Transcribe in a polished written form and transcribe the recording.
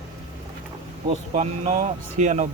55 96।